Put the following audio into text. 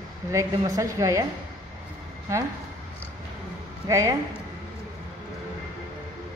You like the massage, Gaya? Huh? Gaya?